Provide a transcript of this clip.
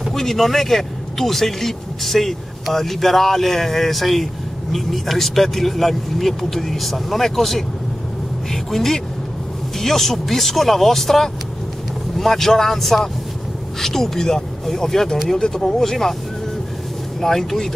Quindi non è che tu sei lì, sei liberale, rispetti il mio punto di vista. Non è così. E quindi io subisco la vostra maggioranza stupida. Ovviamente non gliel'ho detto proprio così, ma l'ha intuito.